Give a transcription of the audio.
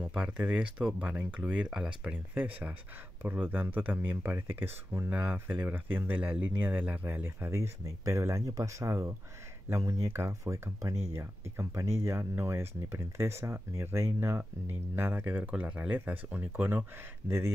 Como parte de esto van a incluir a las princesas, por lo tanto también parece que es una celebración de la línea de la realeza Disney. Pero el año pasado la muñeca fue Campanilla, y Campanilla no es ni princesa, ni reina, ni nada que ver con la realeza, es un icono de